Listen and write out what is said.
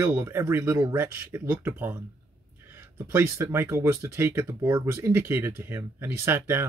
Of every little wretch it looked upon. The place that Michael was to take at the board was indicated to him, and he sat down.